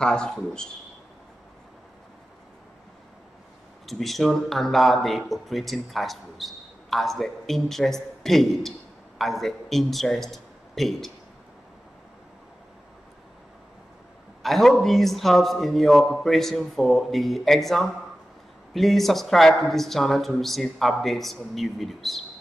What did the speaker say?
Cash flows to be shown under the operating cash flows as the interest paid, as the interest paid. I hope this helps in your preparation for the exam. Please subscribe to this channel to receive updates on new videos.